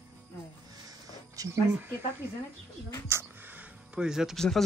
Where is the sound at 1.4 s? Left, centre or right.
Right.